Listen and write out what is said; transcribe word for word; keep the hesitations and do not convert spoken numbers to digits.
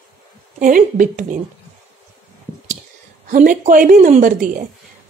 And between. हमें कोई भी नंबर दिया है।